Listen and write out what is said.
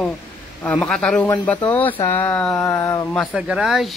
Makatarungan ba to sa Master Garage?